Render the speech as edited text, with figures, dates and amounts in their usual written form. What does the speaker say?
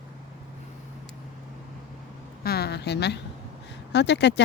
เห็นไหม เขาจะกระจาย